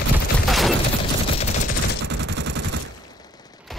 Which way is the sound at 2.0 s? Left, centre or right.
Right.